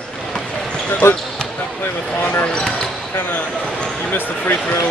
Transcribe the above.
That play with Honor, kind of, you missed the free throw.